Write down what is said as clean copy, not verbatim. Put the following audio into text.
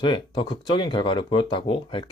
더 극적인 결과를 보였다고.